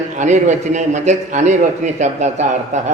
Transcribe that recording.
अनिर्वचनीय म्हणजेच अनिर्वचनीय शब्दाचा अर्थ हा.